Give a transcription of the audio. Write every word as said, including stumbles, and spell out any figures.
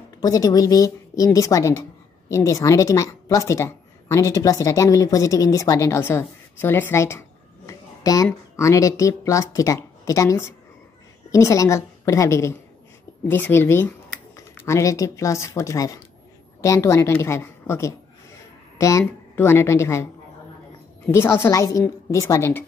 Positive will be in this quadrant, in this one hundred eighty plus theta, one hundred eighty plus theta, tan will be positive in this quadrant also. So let's write tan one hundred eighty plus theta. Theta means initial angle forty-five degree. This will be one hundred eighty plus forty-five, tan two hundred twenty-five. Okay, tan two hundred twenty-five. This also lies in this quadrant.